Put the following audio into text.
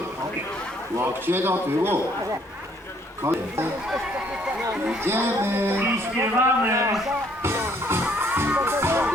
Łokcie do tyłu. Idziemy. I śpiewamy.